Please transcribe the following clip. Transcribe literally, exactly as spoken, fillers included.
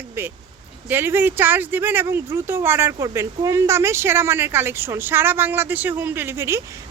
থাকবে। Delivery charge দিবেন এবং দ্রুত অর্ডার করবেন। কম দামে সেরা মানের কালেকশন, সারা বাংলাদেশে হোম ডেলিভারি।